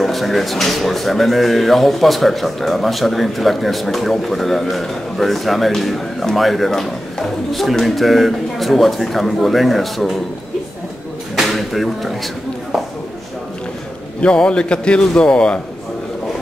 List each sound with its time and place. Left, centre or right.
0.0 s speech: centre
11.4 s speech: centre
14.2 s speech: centre